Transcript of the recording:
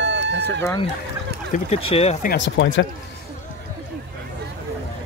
That's it, run. Give a good cheer. I think that's a pointer.